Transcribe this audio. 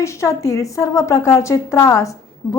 आयुष्यातील सर्व प्रकारचे त्रास.